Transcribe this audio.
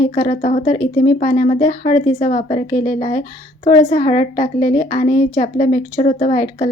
हे करत आहोत. तर इथे मी पाण्यामध्ये हळदीचा वापर केलेला आहे, थोडंसं हळद टाकलेली आणि जे आपलं मिक्सचर होतं व्हाईट कलर.